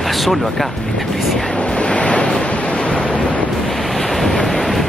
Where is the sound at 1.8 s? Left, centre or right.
Left.